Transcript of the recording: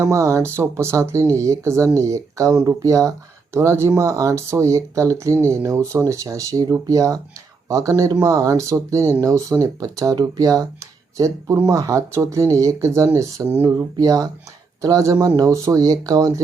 850 લઈને 1051 રૂપિયા, ધોરાજીમાં 841 લઈને 986 રૂપિયા, વાંકાનેરમાં 800 લઈને 950 રૂપિયા, જેતપુરમાં 700 લઈને 1096 રૂપિયા, તળાજામાં 951.